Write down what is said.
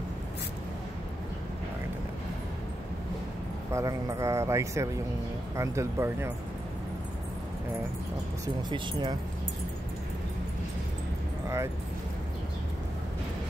Nakita niyo. Parang naka-riser yung handlebar niya. Ayan. Tapos yung switch niya. Alright.